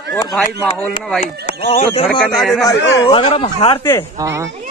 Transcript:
और भाई माहौल ना भाई जो धड़कन है ना। अगर हम हारते हाँ।